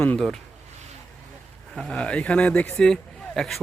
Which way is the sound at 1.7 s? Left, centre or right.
Centre.